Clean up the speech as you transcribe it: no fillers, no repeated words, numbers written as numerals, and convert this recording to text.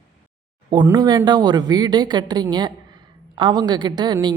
ஒன்றும் வேண்டாம், ஒரு வீடே கட்டுறீங்க, அவங்கக்கிட்ட நீங்கள்.